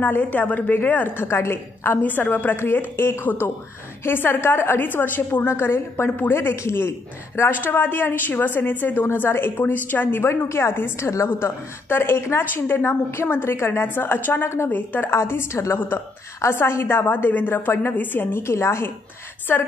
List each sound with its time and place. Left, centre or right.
0.0 s a woman's voice: left
6.5 s a woman's voice: left
14.7 s a woman's voice: left
18.4 s a woman's voice: left